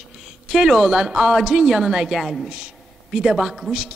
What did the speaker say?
Keloğlan ağacın yanına gelmiş. Bir de bakmış ki.